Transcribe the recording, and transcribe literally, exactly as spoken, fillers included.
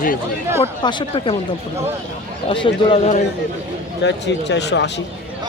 ওর পাশেরটা কেমন দাম পড়বে? পাশের জোড়া ধরেন চাইছি চারশো আশি।